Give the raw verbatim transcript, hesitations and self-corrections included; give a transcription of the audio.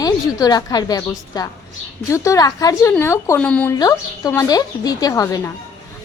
জুতো রাখার ব্যবস্থা। জুতো রাখার জন্য কোনো মূল্য তোমাদের দিতে হবে না।